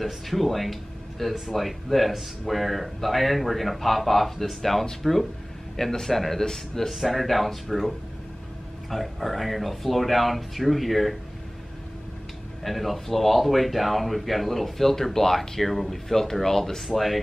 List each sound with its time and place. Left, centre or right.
0.0 s speech: centre
6.9 s speech: centre
8.9 s speech: centre
12.6 s speech: centre
16.8 s speech: centre